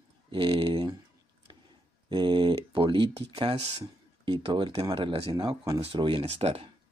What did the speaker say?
políticas y todo el tema relacionado con nuestro bienestar.